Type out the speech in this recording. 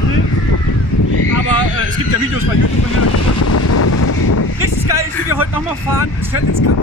Aber es gibt ja Videos bei YouTube, wenn ihr richtig geil, ich will hier heute nochmal fahren. Es fährt jetzt gerade.